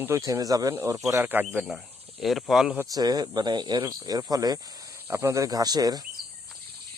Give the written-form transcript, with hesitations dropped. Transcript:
থেমে যাবেন, ওর পরে আর কাটবেন না। এর ফল হচ্ছে মানে এর ফলে আপনাদের ঘাসের।